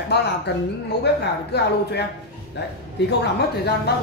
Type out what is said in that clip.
Bác nào cần những mẫu bếp nào thì cứ alo cho em. Đấy, thì không làm mất thời gian bác.